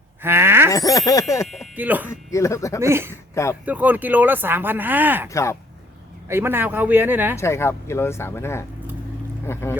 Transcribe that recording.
หา กิโล กิโล นี่ ครับ ทุกคนกิโลละ3,500 ครับ ไอ้มะนาวคาเวียร์เนี่ยนะ ใช่ครับกิโลละ3,500